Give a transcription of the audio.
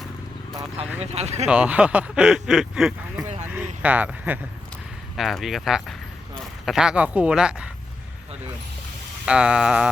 เราทำไม่ทัน อ๋อ ทำก็ไม่ทันนี่ ครับ มีกระทะ กระทะก็คู่ละ เท่าเดิม